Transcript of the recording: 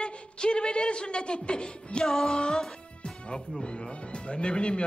Kirveleri sünnet etti. Ya. Ne yapıyor bu ya? Ben ne bileyim ya.